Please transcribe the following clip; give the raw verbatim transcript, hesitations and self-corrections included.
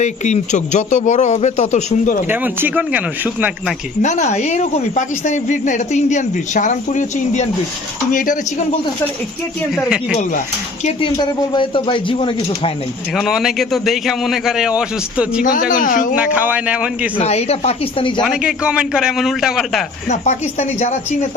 এই ক্রিম চোখ যত বড় হবে তত সুন্দর হবে। এটা এমন চিকন কেন, শুকনা নাকি? না না, এরকমই পাকিস্তানি ব্রিড না, এটা তো ইন্ডিয়ান ব্রিড। সাহারানপুরি হচ্ছে ইন্ডিয়ান ব্রিড। তুমি এটারে চিকন বলতেছো, তাহলে কেটিএমটারে কি বলবা? কেটিএমটারে বলবা এ তো ভাই জীবনে কিছু খায় নাই। এখন অনেকে তো দেখা মনে করে অসুস্থ, চিকন চাকন না, না, ও- শুকনা খাওয়ায় না এমন কিছু। না, এটা পাকিস্তানি যারা অনেকেই কমেন্ট করে এমন উল্টা পাল্টা। না, পাকিস্তানি যারা চিনে।